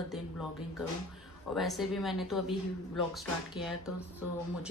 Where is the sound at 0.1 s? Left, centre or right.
Centre.